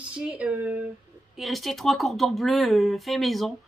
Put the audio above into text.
Ici, il restait 3 cordons bleus faits maison.